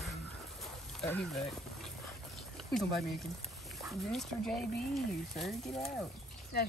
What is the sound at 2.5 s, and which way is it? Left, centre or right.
Speech, centre.